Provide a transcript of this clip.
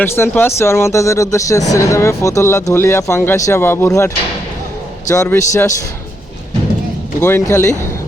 5 চর মমতাজের উদ্দেশ্যে ছেড়ে যাবে ফতুল্লা, ধুলিয়া, পাঙ্গাসিয়া, বাবুরহাট, চর বিশ্বাস, গোয়েনখালী।